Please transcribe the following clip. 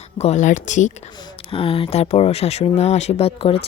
গলার চিক। আর তারপর ওর শাশুড়ি মাও আশীর্বাদ করেছে।